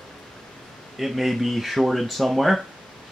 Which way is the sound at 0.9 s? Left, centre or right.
Centre.